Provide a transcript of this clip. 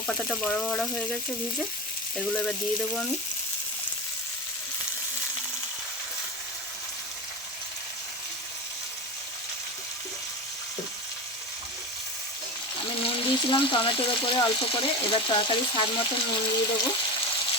পাতাটা বড় বড় হয়ে গেছে ভিজে, এগুলো এবার দিয়ে দেবো আমি। আমি নুন দিয়েছিলাম টমেটোর ওপরে অল্প করে, এবার তরকারি স্বাদ মতো নুন দিয়ে দেবো।